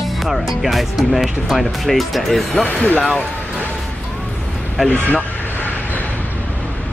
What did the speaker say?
Alright guys, we managed to find a place that is not too loud. At least not.